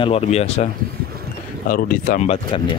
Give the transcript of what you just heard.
Luar biasa, harus ditambatkan ya.